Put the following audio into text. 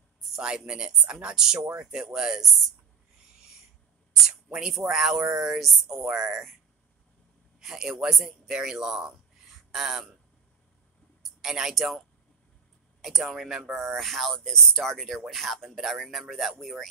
5 minutes. I'm not sure if it was 24 hours or it wasn't very long. And I don't remember how this started or what happened, but I remember that we were